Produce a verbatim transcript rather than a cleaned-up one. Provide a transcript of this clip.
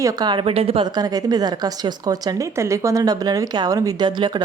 ఈ యొక్క ఆడబిడ్డ నిధి పథకానికి అయితే మీరు దరఖాస్తు చేసుకోవచ్చండి. తల్లికి వందనం డబ్బులు అనేవి కేవలం విద్యార్థుల యొక్క.